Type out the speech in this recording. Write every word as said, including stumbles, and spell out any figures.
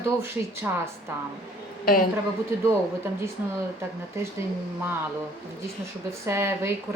Довший час там. Е, Треба бути довго, там дійсно так на тиждень мало. Там дійсно, щоб все використати.